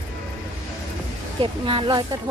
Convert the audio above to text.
เก็บงานลอยกระทง